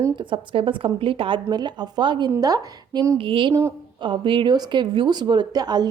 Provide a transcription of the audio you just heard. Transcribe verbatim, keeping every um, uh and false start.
Subscribers complete ಆದಮೇಲೆ ಅವಾಗಿಂದ ನಿಮ್ಗೆ ಏನು ವೀಡಿಯೋಸ್ಗೆ ವ್ಯೂಸ್ ಬರುತ್ತೆ ಅಲ್ಲಿ.